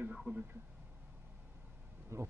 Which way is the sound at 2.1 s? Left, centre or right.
Right.